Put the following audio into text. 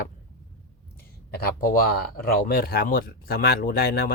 นะครับ เพราะว่าเราไม่สามารถรู้ได้นะ